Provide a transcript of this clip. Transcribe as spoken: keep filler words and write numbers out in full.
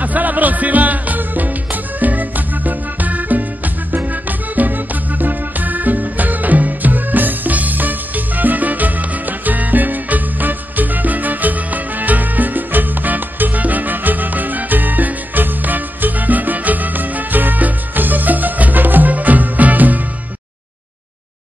Hasta la próxima.